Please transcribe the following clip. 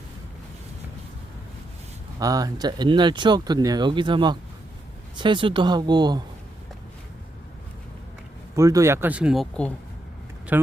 아, 진짜 옛날 추억 돋네요. 여기서 막 세수도 하고 물도 약간씩 먹고.